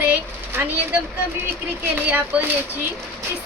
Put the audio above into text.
आणि एकदम कमी विक्री केली आपण याची.